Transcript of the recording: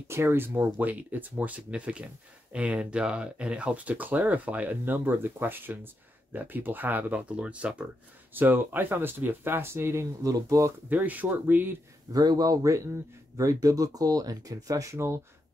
It carries more weight, it's more significant, and it helps to clarify a number of the questions that people have about the Lord's Supper. So I found this to be a fascinating little book, very short read, very well written, very biblical and confessional.